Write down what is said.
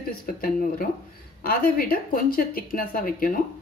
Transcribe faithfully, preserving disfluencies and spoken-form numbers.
பிசுப்புத்தன்மை வரும். அதை விட கொஞ்சம் திக்னஸாக வைக்கணும்.